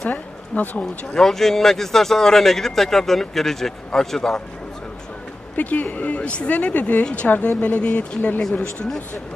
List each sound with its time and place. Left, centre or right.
0.1 s speech: left
1.1 s speech: centre
5.6 s speech: left